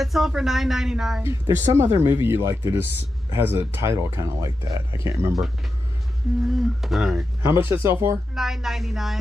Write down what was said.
It sold for $9.99. There's some other movie you like that has a title kind of like that. I can't remember. All right. How much did it sell for? $9.99.